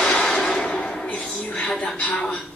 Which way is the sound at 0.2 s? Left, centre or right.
Centre.